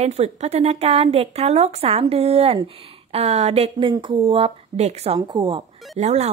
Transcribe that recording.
ฝึกพัฒนาการเด็กทารก3 เดือน เด็ก1 ขวบ เด็ก2 ขวบ แล้วเรา